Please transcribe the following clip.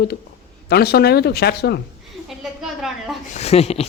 હતું? 300નું આવ્યું હતું કે 400નું? એટલે જ કહું 3 લાખ.